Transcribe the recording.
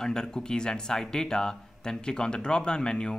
under Cookies and Site Data, then click on the drop-down menu